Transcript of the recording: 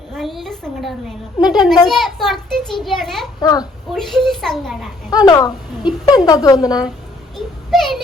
നല്ല സങ്കടം വന്നായിരുന്നു. എന്നിട്ട് എന്താ? പക്ഷെ പുറത്ത് ചിരിയാണ്, ഉള്ളിൽ സങ്കടമാണ്. ആണോ? ഇപ്പൊ എന്താ തോന്നണേ? ഇപ്പൊ.